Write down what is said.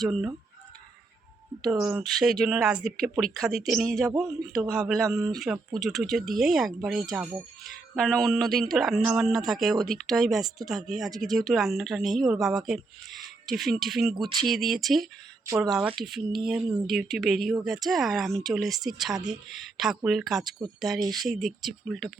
জন্য। তো সেই জন্য রাজদীপকে পরীক্ষা দিতে নিয়ে যাব। তো ভাবলাম সব পুজো টুজো দিয়েই একবারে যাব, কারণ অন্য দিন তো রান্না বান্না থাকে, ওদিকটাই ব্যস্ত থাকে। আজকে যেহেতু রান্নাটা নেই, ওর বাবাকে টিফিন টিফিন গুছিয়ে দিয়েছি। ওর বাবা টিফিন নিয়ে ডিউটি বেরিয়েও গেছে, আর আমি চলে এসেছি ছাদে ঠাকুরের কাজ করতে। আর এসেই দেখছি ফুলটা।